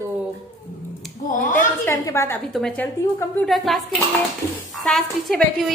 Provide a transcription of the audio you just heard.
तो मिलते हैं कुछ टाइम के बाद। अभी तो मैं चलती हूँ कंप्यूटर क्लास के लिए। सास पीछे बैठी हुई।